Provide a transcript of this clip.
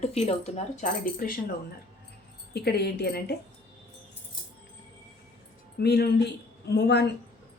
Feel అవుతున్నారు, చాలా డిప్రెషన్లో ఉన్నారు. ఇక్కడ ఏంటి అని అంటే మీ నుండి మూవ్ ఆన్.